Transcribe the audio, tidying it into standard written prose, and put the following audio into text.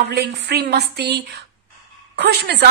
Travelling, free मस्ती, खुश मिजाज।